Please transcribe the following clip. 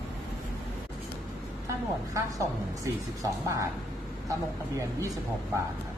ค่าด่วนค่าส่ง 42 บาท ค่าลงทะเบียน 26 บาทครับ